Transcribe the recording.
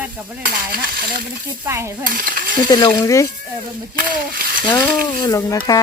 ก็บ่ได้หลายเนาะก็เลยบ่ได้ติดป้ายให้เพิ่น นี่แต่ลงดิ เออเพิ่นบ่จื้อ โอ้ลงราคา